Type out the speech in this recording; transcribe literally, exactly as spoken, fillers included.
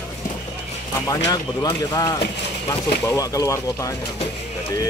Sampahnya kebetulan kita langsung bawa keluar kotanya. Jadi.